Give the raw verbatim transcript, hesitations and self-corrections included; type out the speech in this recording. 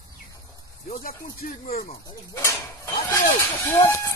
Deus é contigo, meu irmão. Adeus!